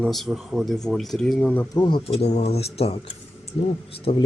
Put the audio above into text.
У нас виходить вольт, різна напруга подавалась. Так, ну, вставляємо.